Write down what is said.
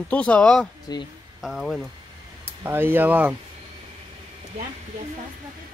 Tusa, ¿va? Sí. Ah, bueno. Ahí ya va. Ya está.